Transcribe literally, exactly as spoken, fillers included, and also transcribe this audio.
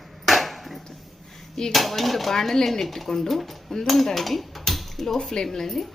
ಆಯಿತು. ಈಗ ಒಂದು ಬಾಣಲೆಯನ್ನು ಇಟ್ಟುಕೊಂಡು ಒಂದೊಂದಾಗಿ ಲೋ ಫ್ಲೇಮ್ನಲ್ಲಿ.